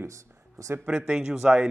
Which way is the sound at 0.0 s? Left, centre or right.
Right.